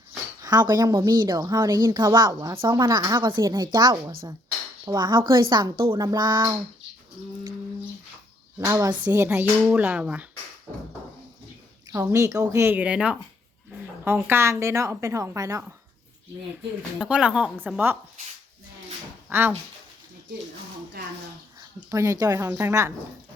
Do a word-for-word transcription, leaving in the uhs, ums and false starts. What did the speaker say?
เฮาก็ยังบ่มีดอกเฮาได้ยินเขาเว้าว่าสองพันห้าเฮาก็สิเฮ็ดให้เจ้าว่าซั่นเพราะว่าเฮาเคยสั่งตู้นำลาว อืม ลาวว่าสิเฮ็ดให้อยู่ลาวว่า ห้องนี้ก็โอเคอยู่ได้เนาะ ห้องกลางเด้เนาะเป็นห้องภายเนาะ แม่จื้น แล้วก็ละห้องสำบ่ แม่ อ้าว แม่จื้นเอาของกลางเรา พ่อใหญ่จ้อยห้องทางนั้น